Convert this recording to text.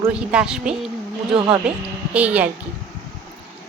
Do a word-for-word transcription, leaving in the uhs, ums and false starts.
পুরোহিত আসবে, পুজো হবে, এই আর কি।